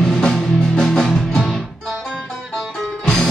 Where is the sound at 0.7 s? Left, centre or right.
Centre.